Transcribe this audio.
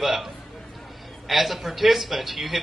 Up. As a participant, you have